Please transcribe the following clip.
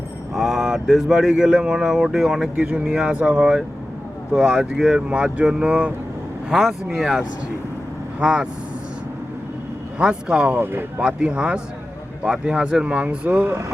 আর দেশবাড়ি গেলে মোটামুটি অনেক কিছু নিয়ে আসা হয়। তো আজকের মার জন্য হাঁস নিয়ে আসছি। হাঁস হাঁস খাওয়া হবে, পাতি হাঁস, পাতি হাঁসের মাংস।